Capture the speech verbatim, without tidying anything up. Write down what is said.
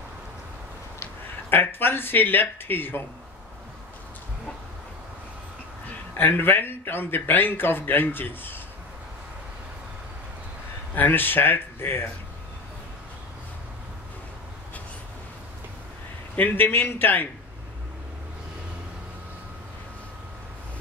At once he left his home and went on the bank of Ganges and sat there. In the meantime,